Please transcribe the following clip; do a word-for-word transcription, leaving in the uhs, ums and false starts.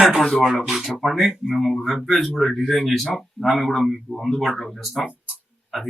అటువంటి వాళ్ళకు చెప్పండి. మేము వెబ్ పేజ్ కూడా డిజైన్ చేసాం, దాన్ని కూడా మీకు అందుబాటులోకి తెస్తాం. అది.